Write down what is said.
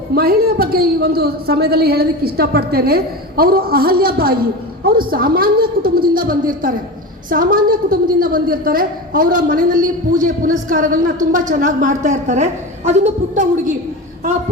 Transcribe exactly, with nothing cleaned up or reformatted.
ಮಹಿಳೆಯ ಬಗ್ಗೆ ಈ ಒಂದು ಸಮಯದಲ್ಲಿ ಹೇಳೋದಕ್ಕೆ ಇಷ್ಟಪಡ್ತೇನೆ. ಅವರು ಅಹಲ್ಯಾಬಾಯಿ. ಅವರು ಸಾಮಾನ್ಯ ಕುಟುಂಬದಿಂದ ಬಂದಿರ್ತಾರೆ ಸಾಮಾನ್ಯ ಕುಟುಂಬದಿಂದ ಬಂದಿರ್ತಾರೆ. ಅವರ ಮನೆಯಲ್ಲಿ ಪೂಜೆ ಪುನಸ್ಕಾರಗಳನ್ನ ತುಂಬ ಚೆನ್ನಾಗಿ ಮಾಡ್ತಾ ಇರ್ತಾರೆ. ಅದನ್ನು ಪುಟ್ಟ ಹುಡುಗಿ ಆ.